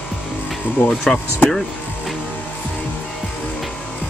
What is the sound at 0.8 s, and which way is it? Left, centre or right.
Speech, left.